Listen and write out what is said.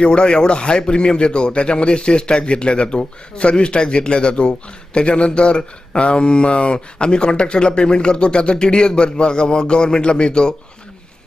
एवढा एवढा हाय प्रीमियम देतो, त्याच्यामध्ये सेस टॅक्स घेतला जातो, सर्व्हिस टॅक्स घेतला जातो, त्याच्यानंतर आम्ही कॉन्ट्रॅक्टरला पेमेंट करतो, त्याचा TDS गव्हर्नमेंटला मिळतो.